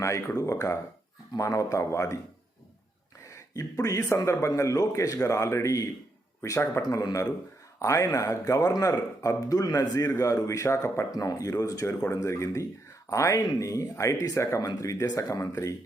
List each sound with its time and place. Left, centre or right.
0.0 s speech: left
3.2 s speech: left
6.8 s speech: left
7.8 s speech: left